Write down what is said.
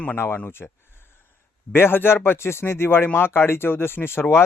મનાવવાનું છે. 2025ની દિવાળીમાં કાળી ચૌદશની શરૂઆત.